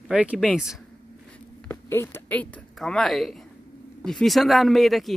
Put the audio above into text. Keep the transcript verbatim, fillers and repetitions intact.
Olha que benção. Eita, eita, calma aí. Difícil andar no meio daqui.